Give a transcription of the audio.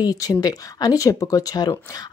ఇచ్చింది అని చెప్పుకొచ్చారు.